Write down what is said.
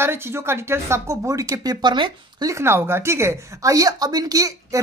सारे चीजों का डिटेल्स आपको बोर्ड के पेपर में लिखना होगा, ठीक है। आइए अब इनकी।